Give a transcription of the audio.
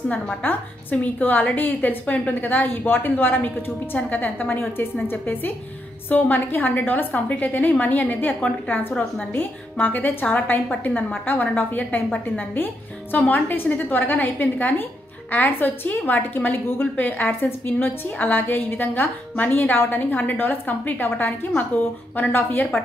అనమాట. సో మీకు ఆల్రెడీ తెలిసిపోయి ఉంటుంది కదా, ఈ బాటిల్ ద్వారా మీకు చూపించాను కదా ఎంత మనీ వచ్చేసిందని చెప్పేసి. సో మనకి $100 కంప్లీట్ అయితేనే ఈ మనీ అనేది అకౌంట్కి ట్రాన్స్ఫర్ అవుతుందండి. మాకైతే చాలా టైం పట్టిందనమాట, 1.5 year time పట్టిందండి. సో మానిటైజేషన్ అయితే త్వరగానే అయిపోయింది, కానీ యాడ్స్ వచ్చి వాటికి మళ్ళీ Google pay AdSense pin వచ్చి అలాగే ఈ విధంగా మనీ రావడానికి $100 కంప్లీట్ అవ్వడానికి మాకు 1.5 year.